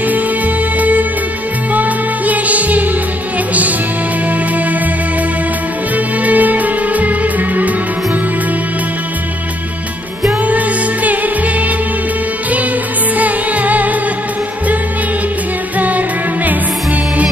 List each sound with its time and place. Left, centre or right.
0.7 s music: right
6.2 s music: right
13.2 s music: right